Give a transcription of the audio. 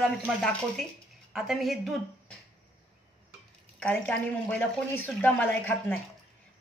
मी तुम्हाला दाखवते. आता मी हे दूध, कारण की आम्ही मुंबईला कोणीसुद्धा मलाई खात नाही.